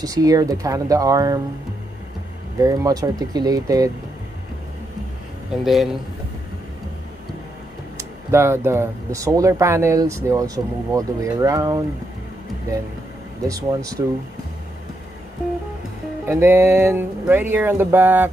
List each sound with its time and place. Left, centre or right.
0.0 s speech: centre
2.6 s speech: centre
5.5 s speech: centre
8.3 s speech: centre
13.5 s speech: centre
16.3 s speech: centre